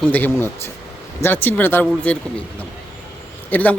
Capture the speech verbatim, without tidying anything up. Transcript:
দেখে মনে হচ্ছে। যারা চিনবে না তারা বলবে এরকমই একদম। এর দাম।